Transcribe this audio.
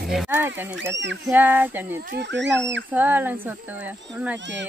Cho nên cho chị thia cho nên tí tí lâu số lần số tôi nó nói chị.